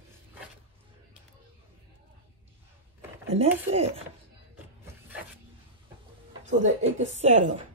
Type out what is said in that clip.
And that's it. So that it can settle.